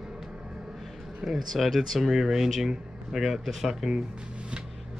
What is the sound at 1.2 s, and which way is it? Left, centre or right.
Speech, centre.